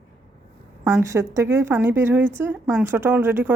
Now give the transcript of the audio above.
মাংসের থেকে পানি বের হয়েছে, মাংসটা অলরেডি।